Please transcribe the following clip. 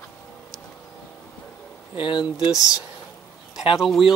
And this paddle wheel.